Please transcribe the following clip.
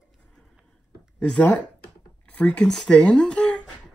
Is that freaking staying in there?